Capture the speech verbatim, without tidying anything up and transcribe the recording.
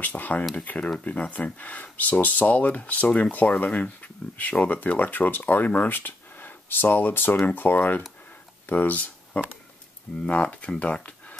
The high indicator would be nothing. So solid sodium chloride, let me show that the electrodes are immersed. Solid sodium chloride does oh, not conduct.